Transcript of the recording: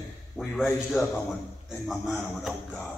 When he raised up, I went, in my mind, I went, oh God.